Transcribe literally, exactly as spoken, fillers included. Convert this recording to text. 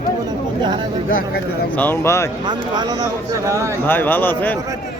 Sound ভাই, ভাই ভালো আছেন?